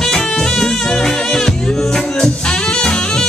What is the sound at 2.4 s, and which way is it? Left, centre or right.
Saxophone, centre.